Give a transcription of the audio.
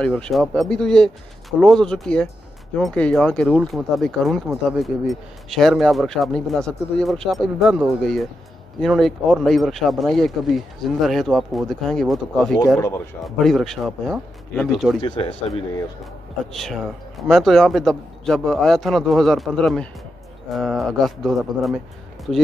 Workshop है। अभी तो ये क्लोज़ हो चुकी है क्योंकि यहाँ के रूल के मुताबिक, कानून के मुताबिक अभी शहर में आप वर्कशॉप नहीं बना सकते, तो ये वर्कशॉप अभी बंद हो गई है। इन्होंने एक और नई वर्कशॉप बनाई है, कभी ज़िंदा रहे तो आपको वो दिखाएंगे। वो तो काफ़ी बड़ी वर्कशॉप है, हाँ, लंबी चौड़ी। तीसरा हिस्सा भी नहीं है उसका। अच्छा, मैं तो यहाँ पे जब आया था ना 2015 में, अगस्त 2015 में, तो ये।